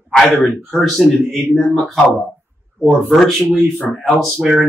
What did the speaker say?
either in person in Aden and McCullough or virtually from elsewhere in